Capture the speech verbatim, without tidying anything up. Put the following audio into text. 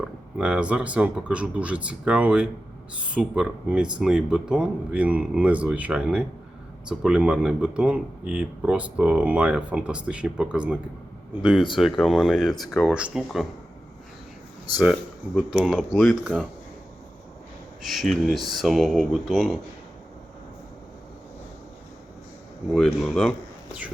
Е, Зараз я вам покажу дуже цікавий, супер міцний бетон. Він незвичайний. Це полімерний бетон і просто має фантастичні показники. Дивіться, яка в мене є цікава штука. Це бетонна плитка, щільність самого бетону. Видно, да? Що